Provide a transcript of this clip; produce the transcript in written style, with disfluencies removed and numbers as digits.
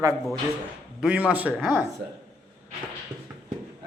রাখবো যে 2 মাসে, হ্যাঁ। স্যার।